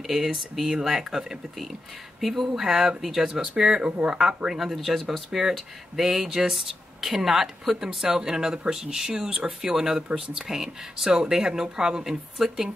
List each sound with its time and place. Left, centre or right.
0.0 s speech: centre
3.9 s speech: right
4.5 s speech: centre
4.7 s speech: centre